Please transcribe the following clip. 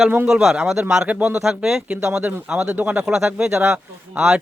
মঙ্গলবার আমাদের মার্কেট বন্ধ থাকবে, কিন্তু আমাদের দোকানটা খোলা থাকবে। যারা